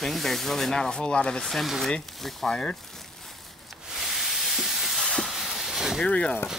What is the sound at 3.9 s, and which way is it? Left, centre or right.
Steam, centre.